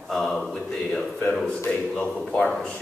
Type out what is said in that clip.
With the federal, state, and local partnership.